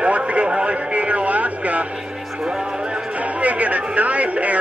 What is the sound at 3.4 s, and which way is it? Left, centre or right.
Speech, right.